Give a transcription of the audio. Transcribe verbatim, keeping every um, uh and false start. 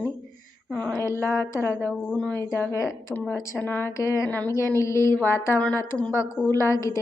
ಎಲ್ಲ ಥರದ ಹೂವು ಇದ್ದಾವೆ, ತುಂಬ ಚೆನ್ನಾಗೆ. ನಮಗೇನು ಇಲ್ಲಿ ವಾತಾವರಣ ತುಂಬ ಕೂಲಾಗಿದೆ.